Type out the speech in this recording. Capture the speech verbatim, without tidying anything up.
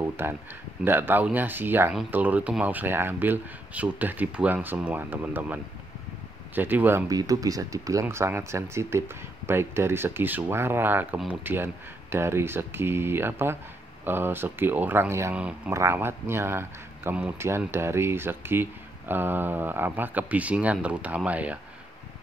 Hutan. Nggak taunya siang telur itu mau saya ambil sudah dibuang semua teman-teman. Jadi wambi itu bisa dibilang sangat sensitif, baik dari segi suara, kemudian dari segi apa, eh, segi orang yang merawatnya, kemudian dari segi eh, apa, kebisingan terutama ya.